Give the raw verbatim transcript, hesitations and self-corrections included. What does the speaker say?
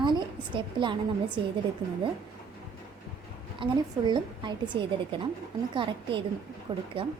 നാല് സ്റ്റെപ്പിലാണ് നമ്മൾ ചെയ്തെടുക്കുന്നത്. അങ്ങനെ ഫുള്ളും ആയിട്ട് ചെയ്തെടുക്കണം. ഒന്ന് കറക്റ്റ് ചെയ്ത് കൊടുക്കുക.